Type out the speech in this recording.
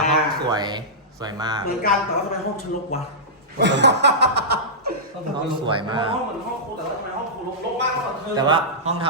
ห้องสวยสวยมาก เหมือนกันแต่ว่าทำไมห้องฉันรกวะ ห้องสวยมาก ห้องเหมือนห้องครูแต่ว่าทำไมห้องครูรกมากกว่าเธอ แต่ว่าห้องท